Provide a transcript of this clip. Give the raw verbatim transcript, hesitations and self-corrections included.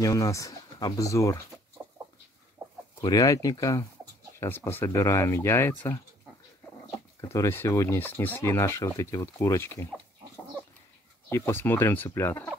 У нас обзор курятника. Сейчас пособираем яйца, которые сегодня снесли наши вот эти вот курочки. И посмотрим цыплят.